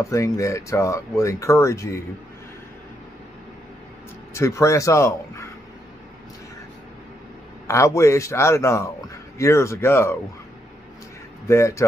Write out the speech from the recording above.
Something that will encourage you to press on. I wished I'd have known years ago that